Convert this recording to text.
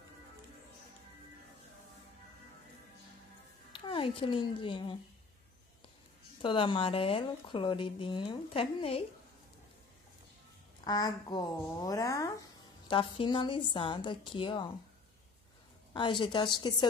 Ai, que lindinho. Todo amarelo, coloridinho. Terminei. Agora, tá finalizado aqui, ó. Ai, gente, acho que se eu